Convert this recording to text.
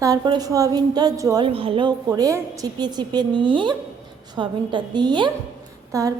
তারপরে সয়াবিনটা জল ভালো করে চিপিয়ে চিপিয়ে নিয়ে সয়াবিনটা দিয়ে। তার।